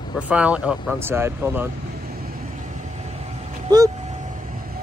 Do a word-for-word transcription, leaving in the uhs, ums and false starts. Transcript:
We're finally, oh, wrong side, hold on. Whoop.